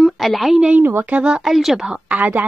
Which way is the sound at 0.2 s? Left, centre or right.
Centre.